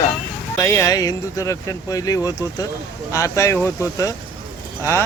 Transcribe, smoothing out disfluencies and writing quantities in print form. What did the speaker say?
नाही आहे. हिंदूचं रक्षण पहिले होत होतं, आताही होत होतं. हा.